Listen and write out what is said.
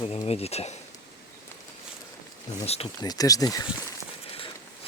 Будемо видіти на наступний тиждень.